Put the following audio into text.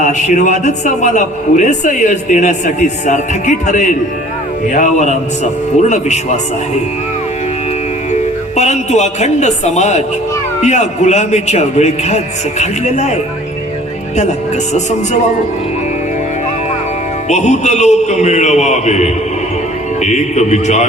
आशीर्वादच आम्हाला पुरेसं यश देण्यासाठी सार्थकी ठरेल, यावर आमचा पूर्ण विश्वास आहे. परंतु अखंड समाज या गुलामीच्या विळख्यात जखडलेला आहे, त्याला कसं समजवावं? बहुत लोक मेळवावे एक विचार.